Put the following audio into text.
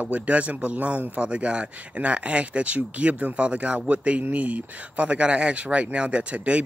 What doesn't belong, Father God. And I ask that you give them, Father God, what they need. Father God, I ask right now that today